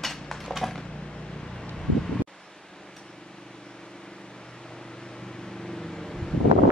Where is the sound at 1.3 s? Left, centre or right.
Left.